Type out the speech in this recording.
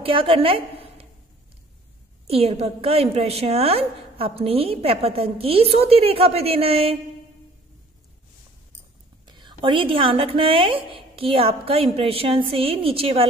क्या करना है, ईयर बग का इंप्रेशन अपनी पतंग की सोती रेखा पे देना है। और ये ध्यान रखना है कि आपका इंप्रेशन से नीचे वाला।